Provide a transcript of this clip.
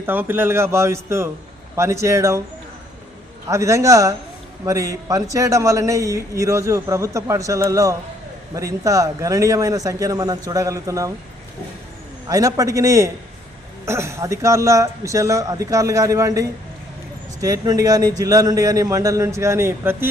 తమ పిల్లలుగా భావిస్తూ పనిచేయడం, ఆ విధంగా మరి పనిచేయడం వల్లనే ఈరోజు ప్రభుత్వ పాఠశాలల్లో మరి ఇంత గణనీయమైన సంఖ్యను మనం చూడగలుగుతున్నాము. అయినప్పటికీ అధికారుల విషయంలో అధికారులు కానివ్వండి, స్టేట్ నుండి కానీ, జిల్లా నుండి కానీ, మండలం నుంచి కానీ ప్రతి